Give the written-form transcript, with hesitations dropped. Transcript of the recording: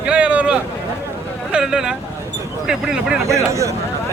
Kilo 20 ரூபா. என்ன ரெண்டுண்ணே? இப்படி இப்படி இப்படி இப்படி.